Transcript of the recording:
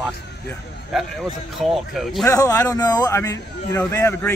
Yeah. That was a call, Coach. Well, I don't know. I mean, you know, they have a great